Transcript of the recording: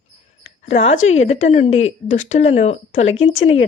రాజు ఎదుట నుండి దుష్టులను తొలగించిన.